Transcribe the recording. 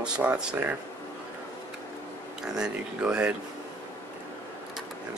Slots there, and then you can go ahead and